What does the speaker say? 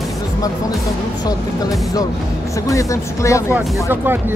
Że smartfony są grubsze od tych telewizorów. Szczególnie ten przyklejony. Dokładnie, dokładnie.